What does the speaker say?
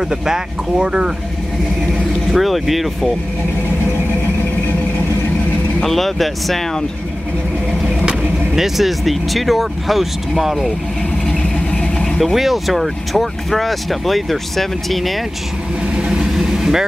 The back quarter. It's really beautiful. I love that sound. And this is the two-door post model. The wheels are Torq Thrust. I believe they're 17-inch.